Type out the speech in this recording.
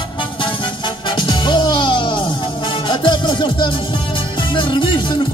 Olá! Até para já estamos na revista no.